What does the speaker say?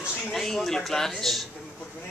Eindelijk klaar is.